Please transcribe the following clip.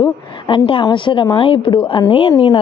అంటే అవసరమా ఇప్పుడు అని నేను.